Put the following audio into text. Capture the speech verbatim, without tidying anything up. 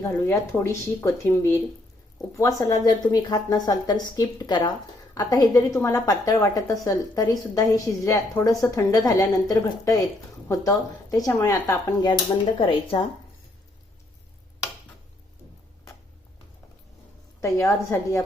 घालूया थोडीशी कोथिंबीर. उपवासाला जर तुम्ही खात नसाल तर स्किप करा. आता हे जरी तुम्हाला पातळ वाटत असेल तरी सुद्धा हे शिजल्या थोडंसं थंड झाल्यानंतर घट्ट येत होतं, त्याच्यामुळे आता आपण गॅस बंद करायचा. तयार झाली.